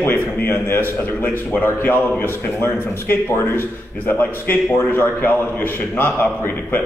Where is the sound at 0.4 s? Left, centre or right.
Left.